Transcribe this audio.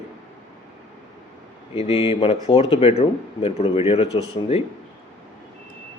ఇది మనకు fourth bedroom మీరు ఇప్పుడు వీడియోలో చూస్తుంది.